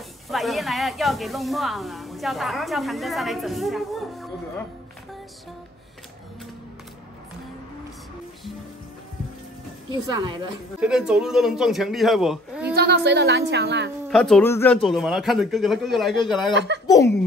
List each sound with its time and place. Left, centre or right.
0.3 s speech: centre
9.8 s a woman's voice: centre
10.8 s speech: centre
12.7 s a woman's voice: right
14.0 s speech: centre
16.5 s a woman's voice: right
16.8 s speech: centre